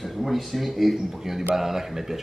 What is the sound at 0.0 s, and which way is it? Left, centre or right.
Speech, centre.